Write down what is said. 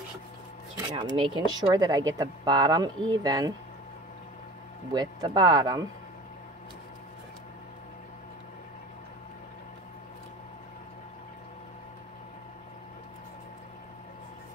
Okay, now I'm making sure that I get the bottom even with the bottom.